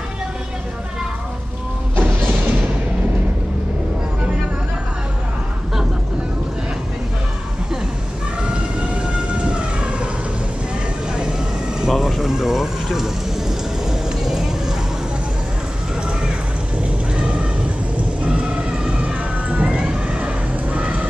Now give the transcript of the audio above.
War er schon da bestellen?